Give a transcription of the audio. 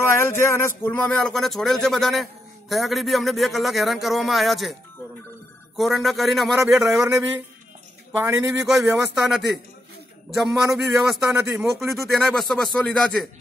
આવેલ છે અને સ્કૂલમાં અમે આ લોકોને છોડેલ છે બધાને. ત્યાં આગળ બી અમને 2 કલાક હેરાન કરવામાં આવ્યા છે. કોરંડા કરીને અમારા બે ડ્રાઈવરને બી પાણીની બી કોઈ વ્યવસ્થા નથી, જમવાનું બી વ્યવસ્થા નથી. મોકલ્યું હતું તેના 200 200 લીધા છે.